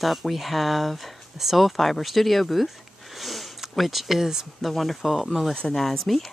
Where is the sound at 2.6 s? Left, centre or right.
Centre.